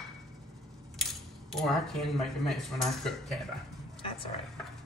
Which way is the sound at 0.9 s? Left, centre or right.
Centre.